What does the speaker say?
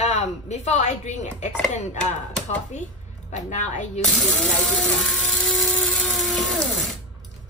Before I drink instant coffee, but now I use this like this one.